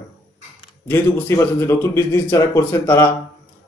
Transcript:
যেহেতু বুঝতেই পারছেন যে নতুন বিজনেস যারা করছেন তারা